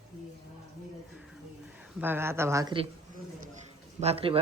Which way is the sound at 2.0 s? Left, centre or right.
Centre.